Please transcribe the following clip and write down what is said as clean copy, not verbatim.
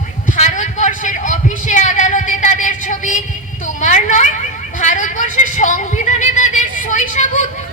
ভারতবর্ষের অফিসে আদালতে তাদের ছবি তোমার নয়, ভারতবর্ষের সংবিধানে তাদের সই সাবুত।